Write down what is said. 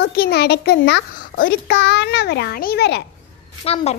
നോക്കി നടക്കുന്ന ഒരു കാരണവരാണ് ഇവര്. നമ്പർ.